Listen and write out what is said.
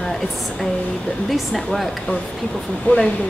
It's a loose network of people from all over the